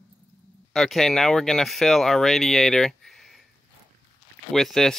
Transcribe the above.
Okay, now we're gonna fill our radiator with this